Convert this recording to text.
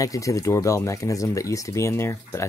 Connected to the doorbell mechanism that used to be in there, but I